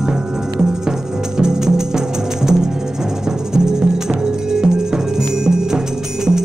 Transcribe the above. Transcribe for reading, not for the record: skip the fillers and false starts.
(no speech)